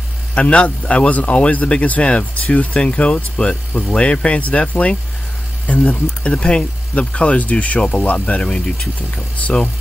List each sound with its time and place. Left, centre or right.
0.3 s a man's voice: left
8.4 s a man's voice: centre